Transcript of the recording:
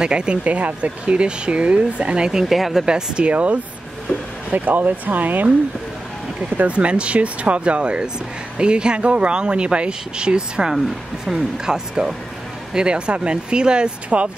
Like, I think they have the cutest shoes and I think they have the best deals, like all the time. Like, look at those men's shoes, $12. Like, you can't go wrong when you buy shoes from Costco. Like, they also have men's Filas, $12.